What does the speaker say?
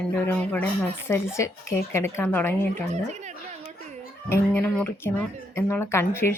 രണ്ടുപേരും കൂടെ മത്സരിച്ച് കേക്ക് എടുക്കാൻ തുടങ്ങിയിട്ടുണ്ട്. എങ്ങനെ മുറിക്കണം എന്നുള്ള കൺഫ്യൂഷൻ.